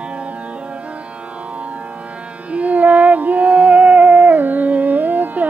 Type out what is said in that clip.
लगे।